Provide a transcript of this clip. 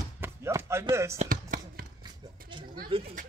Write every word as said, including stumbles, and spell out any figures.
Yep, I missed.